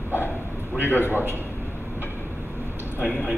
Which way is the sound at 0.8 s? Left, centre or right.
Left.